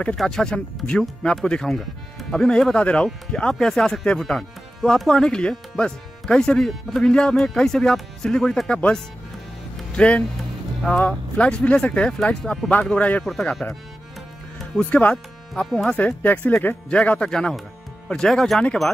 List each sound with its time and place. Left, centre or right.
0.2 s speech: centre
13.2 s speech: centre
14.8 s speech: left
15.6 s speech: centre